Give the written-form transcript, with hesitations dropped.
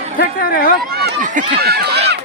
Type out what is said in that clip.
Thek रे हो।